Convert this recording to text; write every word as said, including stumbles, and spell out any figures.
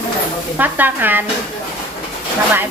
ภัตตาหาร ถวาย